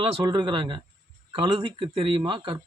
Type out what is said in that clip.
சொல்லிருக்கிறாங்க, கழுதைக்கு தெரியுமா?